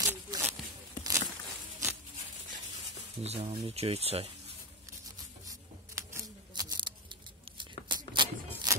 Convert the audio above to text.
Nizami Göyçay.